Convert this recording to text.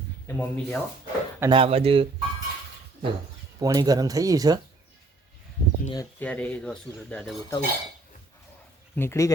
એ mummy લેવો. અને આ બાજુ જો, પોણી ગરમ થઈ ગયું છે. અને અત્યારે જો સૂરજ દાદા બતાવું નીકળી.